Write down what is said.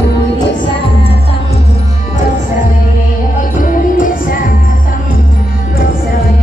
រៀបសារតាំងប្រុសស្រីឲ្យជួយរៀបសារតាំងប្រុសស្រី។